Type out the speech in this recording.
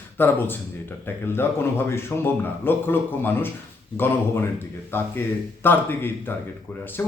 তারা বলছেন যে এটা ট্যাকেল দেওয়া কোনোভাবেই সম্ভব না। লক্ষ লক্ষ মানুষ গণভবনের দিকে তার দিকেই টার্গেট করে আসছে।